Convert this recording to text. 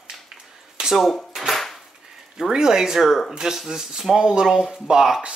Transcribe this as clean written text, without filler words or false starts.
So your relays are just this small little box.